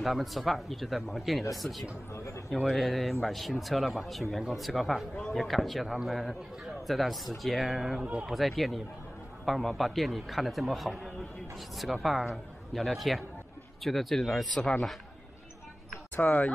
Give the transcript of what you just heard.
他们吃饭，一直在忙店里的事情，因为买新车了嘛，请员工吃个饭，也感谢他们这段时间我不在店里，帮忙把店里看得这么好，吃个饭聊聊天，就在这里来吃饭了。菜。